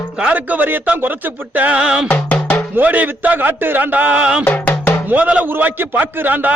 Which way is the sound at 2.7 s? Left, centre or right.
Right.